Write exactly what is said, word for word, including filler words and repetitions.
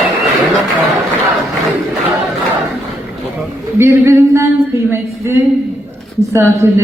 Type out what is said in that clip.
Birbirinden kıymetli misafirler.